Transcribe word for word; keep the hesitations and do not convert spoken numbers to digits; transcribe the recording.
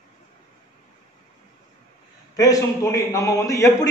பேசும் துணி நம்ம வந்து எப்படி.